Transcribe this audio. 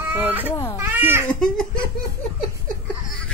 కొట్రా.